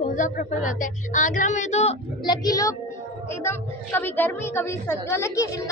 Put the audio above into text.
बहुत ज़्यादा प्रेफर करते हैं। आगरा में तो लकी लोग एकदम कभी गर्मी कभी सर्दी, मतलब कि।